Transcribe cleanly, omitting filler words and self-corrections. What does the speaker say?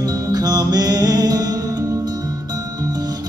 Come in.